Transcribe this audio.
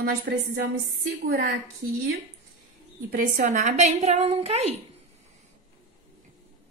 Nós precisamos segurar aqui e pressionar bem para ela não cair.